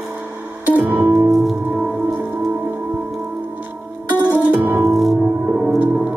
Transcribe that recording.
(no speech)